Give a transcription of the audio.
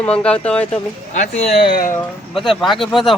મંગાવતા હોય તમે. આ તે બધા ભાગે બધા.